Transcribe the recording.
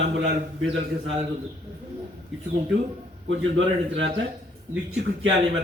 తాంబూలాలు బీదలకి సాధకు ఇచ్చుకుంటూ కొంచెం దూరం వెళ్ళిన తర్వాత నిత్యకృత్యాలు.